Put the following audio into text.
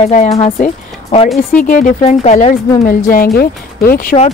यहाँ से, और इसी के डिफरेंट कलर्स भी मिल जाएंगे। एक शॉर्ट।